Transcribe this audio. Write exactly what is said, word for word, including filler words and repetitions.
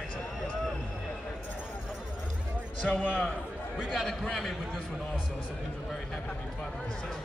So uh, we got a Grammy with this one also, so we were very happy to be part of the sound.